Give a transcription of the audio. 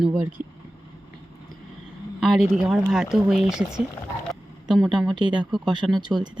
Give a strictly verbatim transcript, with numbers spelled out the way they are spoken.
নেবো আর কি। আর এদিকে আমার ভাতও হয়ে এসেছে, তো মোটামুটি দেখো কষানো চলছে।